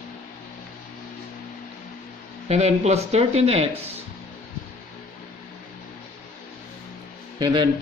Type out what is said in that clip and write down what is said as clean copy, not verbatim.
And then plus 13x, and then